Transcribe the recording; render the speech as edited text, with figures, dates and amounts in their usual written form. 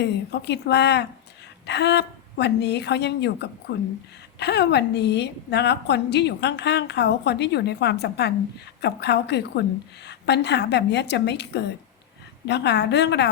เขาคิดว่า ถ้าวันนี้เขายังอยู่กับคุณ ถ้าวันนี้นะคะคนที่อยู่ข้างๆเขาคนที่อยู่ในความสัมพันธ์กับเขาคือคุณ ปัญหาแบบนี้จะไม่เกิด นะคะ เรื่องราว